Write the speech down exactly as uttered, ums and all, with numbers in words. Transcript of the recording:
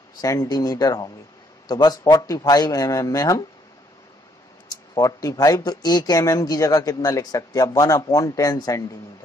Centimetre होंगे। तो बस पैंतालीस एम एम में हम पैंतालीस, तो एक एम एम की जगह कितना लिख सकते हैं आप, one upon ten centimetre.